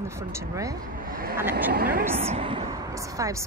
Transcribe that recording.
The front and rear, electric mirrors. It's a 5